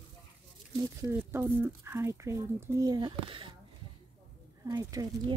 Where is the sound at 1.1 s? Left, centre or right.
Centre.